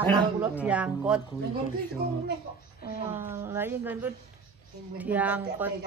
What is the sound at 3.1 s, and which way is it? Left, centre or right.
Speech, centre.